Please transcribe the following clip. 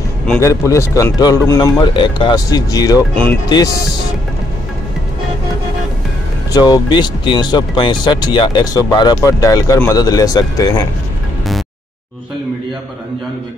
Munger police control room number 8102924365 या 112 पर dial कर मदद ले सकते हैं। सोशल मीडिया पर अनजान।